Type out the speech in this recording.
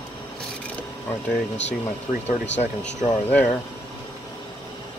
Right there you can see my 3/32 jar there.